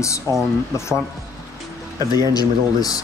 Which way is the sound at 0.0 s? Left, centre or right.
Left.